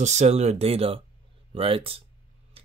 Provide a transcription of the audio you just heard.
Cellular data, right?